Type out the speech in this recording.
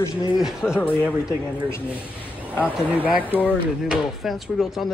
Here's new, literally everything in here is new. Out the new back door, the new little fence we built on